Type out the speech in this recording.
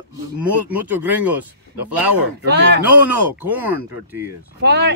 Mucho gringos. The flour tortillas. No, no, corn tortillas. Flour.